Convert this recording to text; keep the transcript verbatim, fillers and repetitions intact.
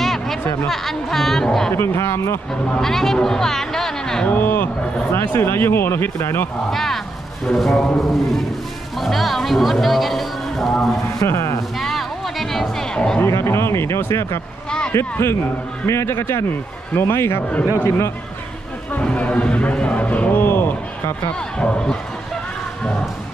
บเห็ดพึ่งอันทามจ้ะ เห็ดพึ่งทามเนาะ อันนั้นเห็ดพึ่งหวานเด้อนั่นน่ะ โอ้หลายสื่อหลายยี่ห้อเนาะเฮ็ดก็ได้เนาะ จ้า มึงเด้อเอาให้หมดเด้ออย่าลืม จ้าโอ้ได้แนวแซ่บ นี่ครับพี่น้องนี่แนวแซ่บครับเห็ดพึ่งแม่จักรจันทร์หน่อไม้ครับแนวกินเนาะ โอ้ครับครับ